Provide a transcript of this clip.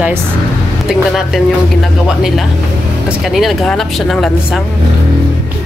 Guys, tingnan natin yung ginagawa nila. Kasi kanina naghahanap siya ng lansang.